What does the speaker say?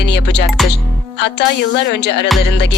Yapacaktır. Hatta yıllar önce aralarında.